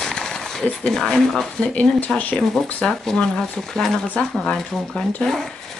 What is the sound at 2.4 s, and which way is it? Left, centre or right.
Speech, centre.